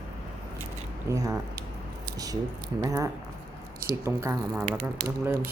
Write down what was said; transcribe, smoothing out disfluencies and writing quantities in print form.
นี่ฮะ ชิปเห็นไหมฮะ ฉีกตรงกลางออกมาแล้วก็เริ่ม